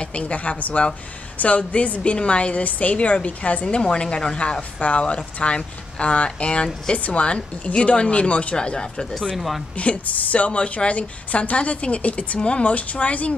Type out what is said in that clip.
I think they have as well. So this has been my savior because in the morning I don't have a lot of time, and this one, you don't need moisturizer after this. 2 in 1. It's so moisturizing. Sometimes I think it's more moisturizing.